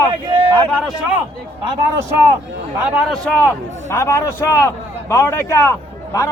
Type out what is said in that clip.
1200, 1200, 1200, 1200, 12 টাকা। 12।